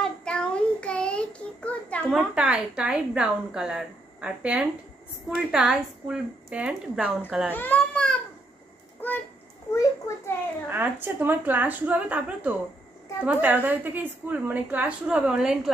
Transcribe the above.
Brown colour কি? তোমার tie brown colour আর pant, school tie, school pant brown colour. আচ্ছা, তোমার ক্লাস শুরু হবে তারপরে তো, তোমার 13 তারিখ থেকে স্কুল মানে ক্লাস শুরু হবে, অনলাইন।